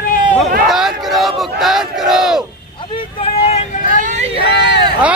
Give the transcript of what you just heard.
भुगतान करो, भुगतान करो। अभी तो ये अंगड़ाई है।